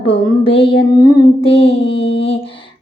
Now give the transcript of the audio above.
ಬೊಂಬೆಯಂತೆ.